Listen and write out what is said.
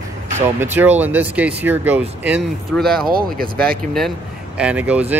So material in this case here goes in through that hole, it gets vacuumed in, and it goes